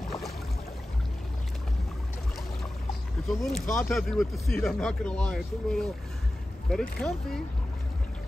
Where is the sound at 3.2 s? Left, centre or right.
Centre.